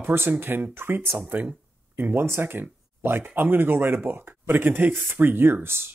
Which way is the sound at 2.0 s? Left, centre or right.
Right.